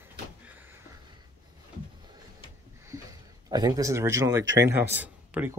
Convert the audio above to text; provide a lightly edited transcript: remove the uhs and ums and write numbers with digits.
I think this is original like train house. Pretty cool.